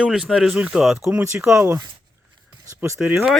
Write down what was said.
Дивлюсь на результат. Кому цікаво, спостерігайте.